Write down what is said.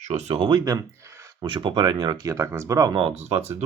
Що з цього вийде. Тому що попередні роки я так не збирав, ну а от з 22